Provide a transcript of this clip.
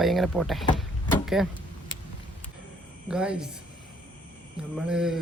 ഇങ്ങനെ പോട്ടെ. Okay guys, നമ്മൾ